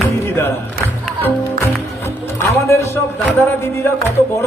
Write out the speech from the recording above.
দিদারা, আমাদের সব দাদারা দিদিরা কত বড়।